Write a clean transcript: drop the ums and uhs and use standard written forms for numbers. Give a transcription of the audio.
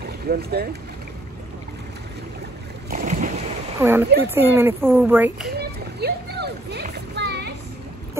You understand? We're on a 15-minute food break. You do this splash.